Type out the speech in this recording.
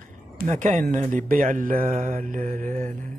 مكان لبيع.